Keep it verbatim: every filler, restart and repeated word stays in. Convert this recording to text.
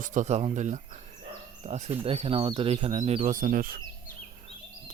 সুস্থ আছে আলহামদুলিল্লাহ। তো আজকে দেখেন আমাদের এখানে নির্বাচনের।